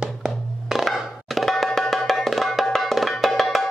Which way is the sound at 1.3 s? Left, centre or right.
Centre.